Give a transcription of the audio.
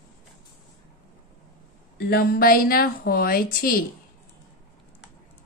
લંબાઈના હોય છે.